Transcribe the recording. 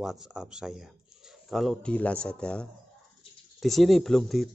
WhatsApp saya. Kalau di Lazada di sini belum.